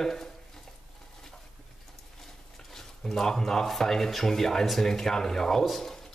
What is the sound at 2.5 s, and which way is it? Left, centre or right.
Speech, centre.